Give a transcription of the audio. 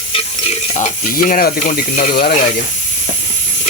ആ തീ ഇങ്ങനെ കത്തിക്കൊണ്ടിരിക്കുന്നത് അത് വേറെ കാര്യം.